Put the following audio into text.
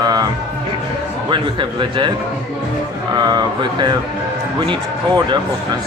When we have LeDeck, we need order of